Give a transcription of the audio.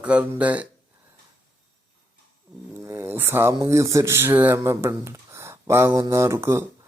സർക്കാരിന്റെ സാമൂഹ്യ സുരക്ഷാ പെൻഷൻ വാങ്ങുന്നവർക്ക്.